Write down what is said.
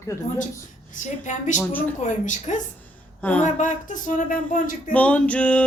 Boncuk Bakıyordu biliyor musun? Şey pembiş Boncuk. burun koymuş kız. Ha. Ona baktı, sonra ben boncuk dedim. Boncuk.